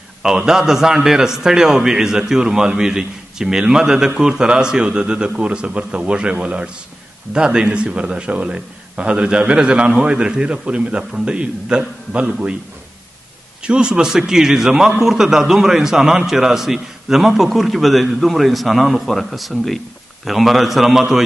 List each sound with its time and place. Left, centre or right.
0.5 s a man's voice: centre
13.6 s a man's voice: centre